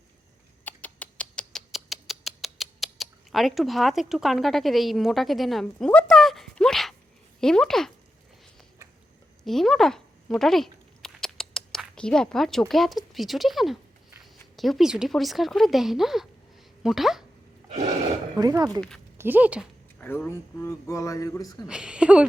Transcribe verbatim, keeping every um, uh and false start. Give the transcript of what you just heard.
আর একটু ভাত একটু কানকাটাকে দে, এই মোটাকে দে না। মোটা মোটা, এই মোটা, এই মোটা মোটা রে, কি ব্যাপার চোখে এত পিচুটি কেন? কেউ পিচুটি পরিষ্কার করে দেয় না? মোটা, ওরে বাপরে, কি রে এটা? আরে ওরম গলা ইয়ে করিস কেন? ওই।